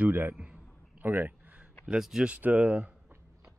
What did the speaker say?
Do that. Okay, let's just.